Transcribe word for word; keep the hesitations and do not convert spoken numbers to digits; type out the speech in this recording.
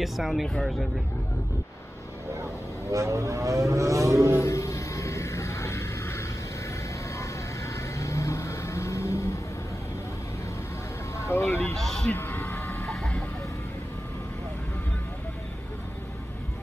Sounding cars ever. Holy shit.